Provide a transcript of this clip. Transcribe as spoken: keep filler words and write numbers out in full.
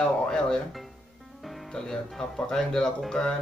L O L ya. Kita lihat apakah yang dilakukan.